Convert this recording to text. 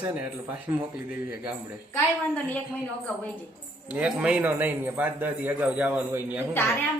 છે ને એટલે પાછી મોકલી દેવી છે ગામડે. કાંઈ વાંધો નહીં, એક મહિનો અગાઉ વહી જાય. ને એક મહિનો નહીં, ને 5-10 દી અગાઉ જવાનું હોય ને શું? તારે આમ.